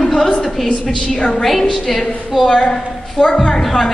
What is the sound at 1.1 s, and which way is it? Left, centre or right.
Speech, centre.